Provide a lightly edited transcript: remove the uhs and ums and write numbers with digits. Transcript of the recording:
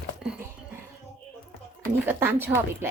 อันนี้ก็ตามชอบอีกแหละ